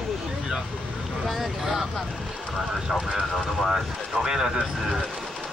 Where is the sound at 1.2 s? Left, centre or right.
Centre.